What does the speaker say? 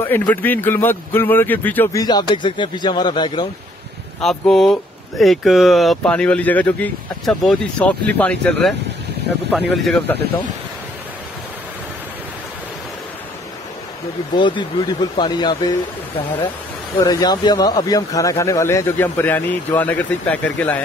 In between Gulmarg के बीचों बीच आप देख सकते हैं पीछे हमारा बैकग्राउंड, आपको एक पानी वाली जगह जो कि अच्छा बहुत ही सॉफ्टली पानी चल रहा है। मैं आपको पानी वाली जगह बता देता हूँ, जो कि बहुत ही ब्यूटीफुल पानी यहाँ पे बह रहा है। और यहाँ पे अभी हम खाना खाने वाले हैं, जो कि हम बिरयानी जवाहरनगर से ही पैक करके लाए हैं।